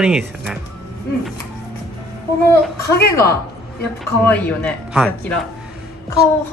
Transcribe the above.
にいいですよね。うん。この影がやっぱ可愛いよね。はい。キラキラ。顔。